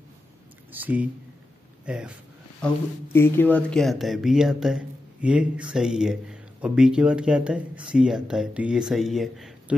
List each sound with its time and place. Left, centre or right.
0.7 s speech: centre
2.6 s speech: centre